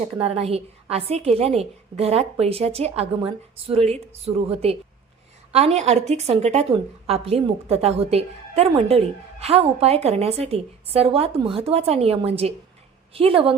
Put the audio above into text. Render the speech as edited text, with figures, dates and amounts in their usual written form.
शकणार नाही. असे केल्याने घरात पैशाचे आगमन सुरळीत सुरू होते आणि आर्थिक संकटातून आपली मुक्तता होते. तर मंडळी, हा उपाय करण्यासाठी सर्वात महत्त्वाचा नियम म्हणजे ही लवंग.